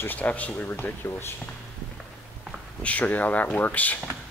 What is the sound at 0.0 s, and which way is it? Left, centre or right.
Speech, left.